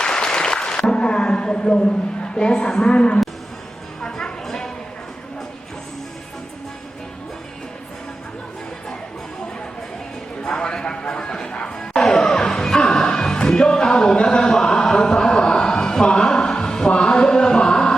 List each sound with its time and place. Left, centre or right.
0.0 s a sound: centre
4.0 s music: centre
10.4 s music: centre